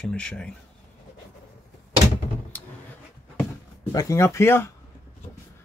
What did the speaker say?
Machine. Backing up here,